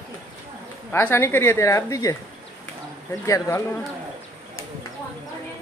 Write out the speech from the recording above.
પાછા નીકળીએ ત્યારે આપી દીજે. 11 તો હાલો.